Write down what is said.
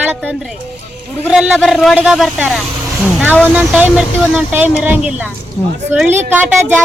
ಭಾಳ ತೊಂದ್ರೆ. ಹುಡುಗರೆಲ್ಲ ಬರೀ ರೋಡ್ಗ ಬರ್ತಾರ. ನಾವ್ ಒಂದೊಂದ್ ಟೈಮ್ ಇರ್ತೀವಿ, ಒಂದೊಂದ್ ಟೈಮ್ ಇರಂಗಿಲ್ಲ. ಸೊಳ್ಳಿ ಕಾಟ.